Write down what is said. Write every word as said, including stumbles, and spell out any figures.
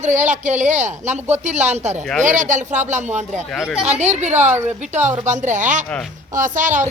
ಹೇಳಕ್ ಕೇಳಿ, ನಮ್ಗೆ ಗೊತ್ತಿಲ್ಲ ಅಂತಾರೆ. ಏರಿಯಾದಲ್ಲಿ ಪ್ರಾಬ್ಲಮ್ ಅಂದ್ರೆ ಆ ನೀರ್ ಬಿರೋ ಬಿಟ್ಟು ಅವ್ರು ಬಂದ್ರೆ, ಸರ್ ಅವ್ರಿಗೆ.